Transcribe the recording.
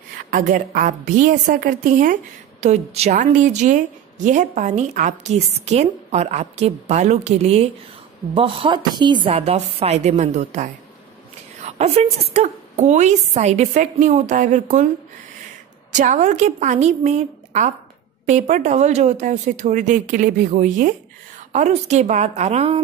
अगर आप भी ऐसा करती हैं तो जान लीजिए यह पानी आपकी स्किन और आपके बालों के लिए बहुत ही ज़्यादा फायदेमंद होता है। और फ्रेंड्स, इसका कोई साइड इफेक्ट नहीं होता है बिल्कुल। चावल के पानी में आप पेपर टॉवल जो होता है उसे थोड़ी देर के लिए भिगोइए और उसके बाद आराम।